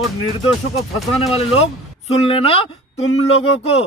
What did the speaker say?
और निर्दोषों को फंसाने वाले लोग सुन लेना, तुम लोगों को।